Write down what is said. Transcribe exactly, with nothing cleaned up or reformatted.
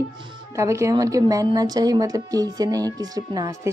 काबर कि हमन के मैन ना चाहिए, मतलब कि ऐसे नहीं कि सिर्फ नाचते।